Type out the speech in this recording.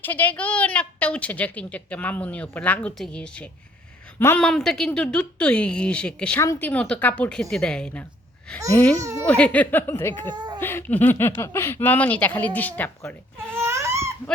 উঠে যায় গো, নাকটা উঠে যায় কিন্তু একটা মামুনির ওপর লাগুতে গিয়েছে। মাম্মামটা কিন্তু দুত্ত হয়ে গিয়েছে, শান্তি মতো কাপড় খেতে দেয় না। হ্যাঁ, দেখো মামনিটা খালি ডিস্টার্ব করে।